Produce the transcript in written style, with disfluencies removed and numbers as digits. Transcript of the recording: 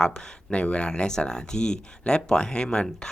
ในเวลาและสถานที่ และปล่อยให้มัน